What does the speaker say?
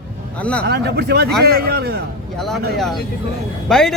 అన్న. అలాంటప్పుడు శివాజీకి వేయాలి కదా. ఎలా భయ్యా? బయట.